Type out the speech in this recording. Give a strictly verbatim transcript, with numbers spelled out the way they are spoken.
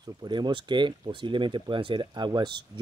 Suponemos que posiblemente puedan ser aguas.